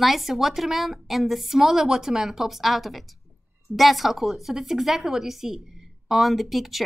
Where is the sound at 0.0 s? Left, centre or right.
Centre.